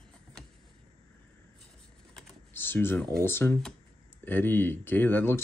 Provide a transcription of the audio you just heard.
Susan Olsen. Eddie Gaedel. That looks